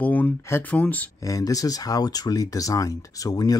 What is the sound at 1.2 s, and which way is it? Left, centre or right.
Speech, left.